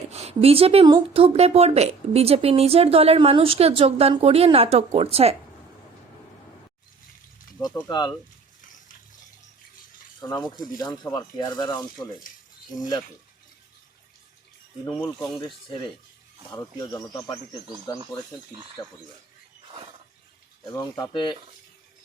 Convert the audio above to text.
BJP মুখ থুবড়ে পড়বে। বিজেপি নিজের দলের মানুষকে যোগদান করিয়ে নাটক করছে। গতকাল সোনামুখী বিধানসভার পেয়ারবেড়া অঞ্চলে সিমলাতে তৃণমূল কংগ্রেস ছেড়ে ভারতীয় জনতা পার্টিতে যোগদান করেছেন 30টা পরিবার এবং তাতে